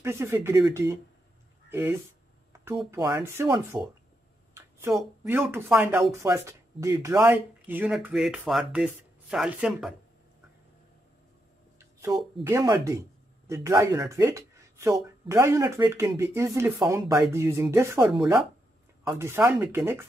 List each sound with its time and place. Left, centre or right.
0.0 s speech: centre
4.9 s speech: centre
11.8 s a sound: centre
12.4 s speech: centre